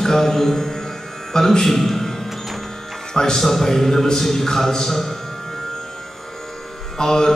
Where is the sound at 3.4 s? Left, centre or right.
Centre.